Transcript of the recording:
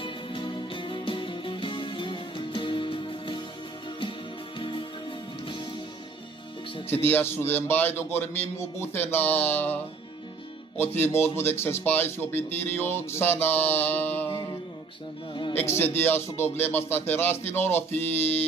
Εξαιτίας σου δεν πάει το κορμί μου πουθενά. Ο θυμός μου δεν ξεσπάει σιωπητήριο ξανά. Εξαιτίας σου το βλέμμα σταθερά στην οροφή.